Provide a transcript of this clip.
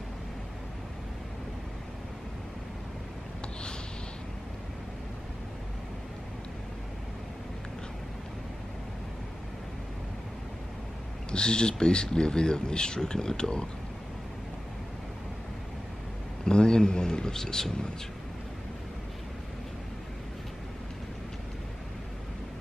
This is just basically a video of me stroking a dog. Am I the only one that loves it so much?